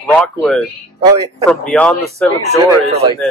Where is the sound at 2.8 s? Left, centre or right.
Centre.